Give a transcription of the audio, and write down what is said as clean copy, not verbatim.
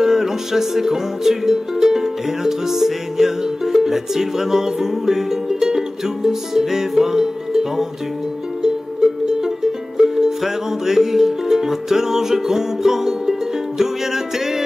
L'on chasse et qu'on tue, et notre Seigneur l'a-t-il vraiment voulu tous les voir pendus? Frère André, maintenant je comprends d'où viennent tes